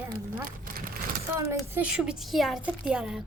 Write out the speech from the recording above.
Yanına. Sonra ise şu bitkiyi artık diğer ayak.